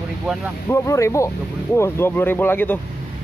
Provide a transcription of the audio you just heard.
Ribuan, Bang. 20.000? 20.000 lagi tuh.